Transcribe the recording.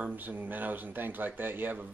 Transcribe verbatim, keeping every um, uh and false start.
And minnows and things like that. You have a